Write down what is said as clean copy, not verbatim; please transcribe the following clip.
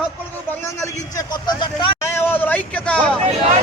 హక్కులకు భంగం కలిగించే కొత్త చట్టాన్ని న్యాయవాదుల ఐక్యత.